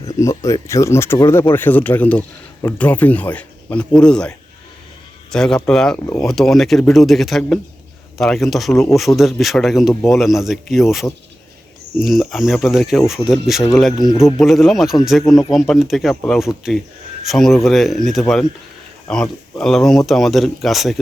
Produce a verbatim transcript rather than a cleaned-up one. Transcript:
খেজুর নষ্ট করে দেয়, পরে খেজুরটা কিন্তু ড্রপিং হয়, মানে পড়ে যায়। যাই হোক, আপনারা হয়তো অনেকের ভিডিও দেখে থাকবেন, তারা কিন্তু আসলে ওষুধের বিষয়টা কিন্তু বলে না যে কী ওষুধ। আমি আপনাদেরকে ওষুধের বিষয়গুলো একদম গ্রুপ বলে দিলাম। এখন যে কোনো কোম্পানি থেকে আপনারা ওষুধটি সংগ্রহ করে নিতে পারেন। আমার আল্লাহর রহমতে আমাদের গাছে।